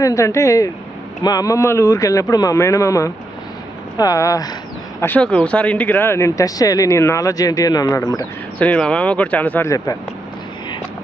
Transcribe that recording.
ఏంటంటే మా అమ్మమ్మ వాళ్ళ ఊరికి వెళ్ళినప్పుడు మా మేనమామ అశోక్ ఒకసారి ఇంటికి రా, నేను టెస్ట్ చేయాలి, నీ నాలెడ్జ్ ఏంటి అని అన్నాడు అనమాట. సో నేను మా మామ కూడా చాలాసార్లు చెప్పాను.